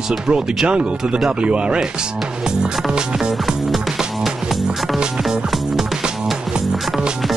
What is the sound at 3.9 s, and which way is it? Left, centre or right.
Music, centre.